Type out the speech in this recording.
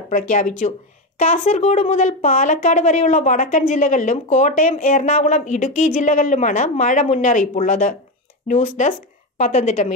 പ്രഖ്യാപിച്ചു. കാസർഗോഡ് മുതൽ പാലക്കാട് വരെയുള്ള വടക്കൻ ജില്ലകളിലും കോട്ടയം, എറണാകുളം, ഇടുക്കി ജില്ലകളിലുമാണ് മഴ മുന്നറിയിപ്പുള്ളത്. News desk, Pathanamthitta.